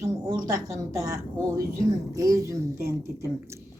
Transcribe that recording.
Oradakında o üzüm, üzümden dedim.